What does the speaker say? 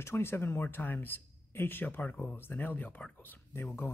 27 more times HDL particles than LDL particles. They will go